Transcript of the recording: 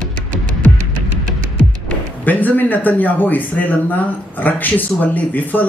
Benjamin Netanyahu ಇಸ್ರೇಲನ್ನ ರಕ್ಷಿಸುವಲ್ಲಿ ವಿಫಲ.